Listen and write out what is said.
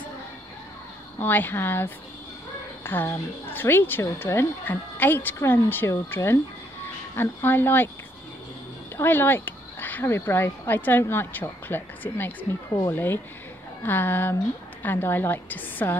I have 3 children and 8 grandchildren, and I like Haribo. I don't like chocolate because it makes me poorly, and I like to sew.